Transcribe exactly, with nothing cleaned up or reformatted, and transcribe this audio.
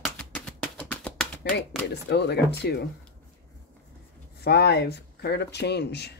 Right, they just, oh, they got two. Five, card of change.